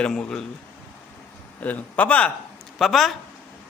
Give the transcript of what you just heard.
এরকম করে। পাপা পাপা।